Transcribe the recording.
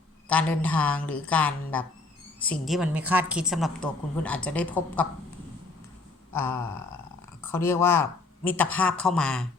การเดินทางหรือการแบบสิ่งที่มันไม่คาดคิดสำหรับตัวคุณคุณอาจจะได้พบกับ เขาเรียกว่ามิตรภาพเข้ามา